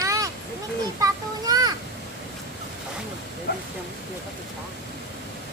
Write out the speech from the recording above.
Mickey Tatu nha. Để đi xem kia có thịt cá.